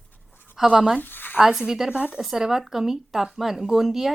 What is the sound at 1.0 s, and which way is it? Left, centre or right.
Speech, left.